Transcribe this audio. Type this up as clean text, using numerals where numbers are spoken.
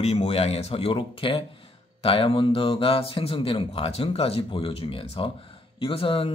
모양에서 이렇게 다이아몬드가 생성되는 과정까지 보여주면서 이것은